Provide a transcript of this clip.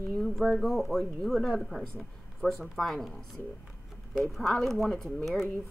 You, Virgo, or you another person for some finance here. They probably wanted to marry you.